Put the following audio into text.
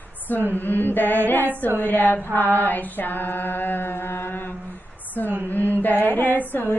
ಸುಂದರ ಸುರಭಾಷಾ, ಸುಂದರ.